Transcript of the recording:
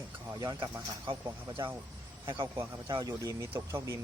ขอย้อนกลับมาหาครอบครัวข้าพเจ้า ให้ครอบครัวข้าพเจ้าอยู่ดีมีสุขโชคดี